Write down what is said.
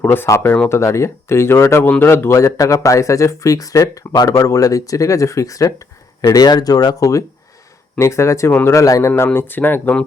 পুরো সাপের মতো দাঁড়িয়ে। তো এই জোড়াটা বন্ধুরা 2000 টাকা প্রাইস আছে, ফিক্সড রেট, বারবার বলে দিচ্ছি, ঠিক আছে, fixed rate, rare জোড়া খুবই। নেক্সট দেখাচ্ছি বন্ধুরা, লাইনের নাম নিচ্ছি না, একদম।